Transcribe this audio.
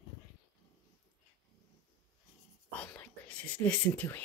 Oh my gracious, listen to him.